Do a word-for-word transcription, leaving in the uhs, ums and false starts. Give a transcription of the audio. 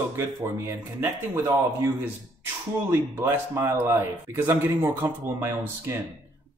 Good for me, and connecting with all of you has truly blessed my life because I'm getting more comfortable in my own skin.